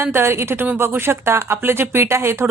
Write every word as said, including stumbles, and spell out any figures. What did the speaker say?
नंतर इथे तुम्ही बघू शकता, आपलं जे पीठ आहे थोडं.